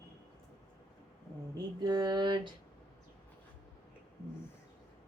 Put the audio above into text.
Very good.